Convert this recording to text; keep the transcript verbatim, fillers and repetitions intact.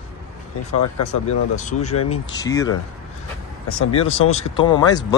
Quem fala que caçambeiro anda sujo é mentira. Caçambeiros são os que tomam mais banho.